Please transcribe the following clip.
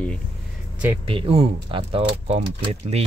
CBU atau completely.